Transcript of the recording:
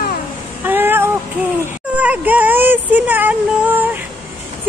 Ah, okay. Ah, guys, sina ano,